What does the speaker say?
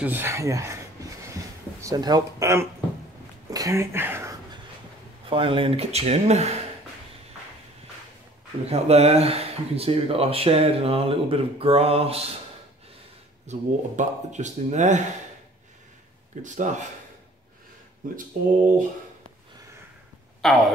Yeah, send help. Okay. Finally in the kitchen. Look out there, you can see we've got our shed and our little bit of grass. There's a water butt just in there. Good stuff. And it's all ours.